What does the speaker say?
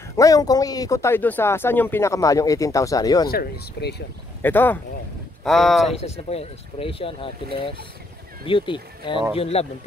Ngayon, kung iikot tayo doon sa saan yung pinakamahal, yung 18,000, yun. Sir, inspiration. Ito. Oo. Same sizes na po yan. Inspiration, happiness, beauty, and yung love. Ang